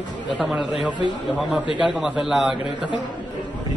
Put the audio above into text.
Ya estamos en el Race Office y os vamos a explicar cómo hacer la acreditación.